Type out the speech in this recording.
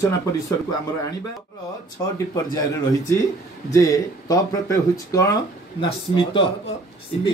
ପରିସରକୁ ଆମର ଆଣିବା। ଛଅଟି ପର୍ଯ୍ୟାୟରେ ରହିଛି ଯେ ତ ପ୍ରତ୍ୟୟ ହେଉଛି କ'ଣ ନା ସ୍ମିତ।